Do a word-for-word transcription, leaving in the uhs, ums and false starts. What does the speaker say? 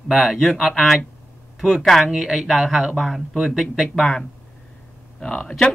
បាទយើងអត់អាចធ្វើការងារអីដើរហើរបានធ្វើបន្តិចបន្តិចបានអញ្ចឹង។